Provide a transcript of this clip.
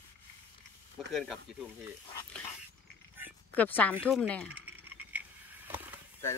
เมื่อคืนกลับกี่ทุ่มพี่ เกือบ 3 ทุ่มเนี่ย